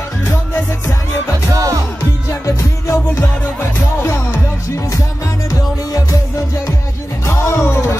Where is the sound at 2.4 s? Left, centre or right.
Left.